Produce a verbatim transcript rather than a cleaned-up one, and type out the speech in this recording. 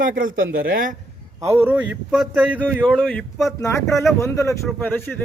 ನಾಲ್ಕರಲ್ಲಿ ತಂದರೆ ಅವರು ಇಪ್ಪತ್ತೈದು ಏಳು ಇಪ್ಪತ್ನಾಲ್ಕರಲ್ಲೇ ಒಂದು ಲಕ್ಷ ರೂಪಾಯಿ ರಸೀದಿ.